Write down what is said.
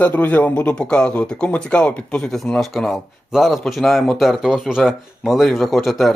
Це, друзі, я вам буду показувати. Кому цікаво, підписуйтесь на наш канал. Зараз починаємо терти. Ось уже малий вже хоче терти.